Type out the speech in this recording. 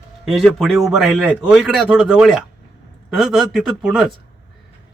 हे जे पुढे उभं राहिलेले आहेत, ओ इकडे या, थोडं जवळ या. तसं तसं तिथं पुढंच.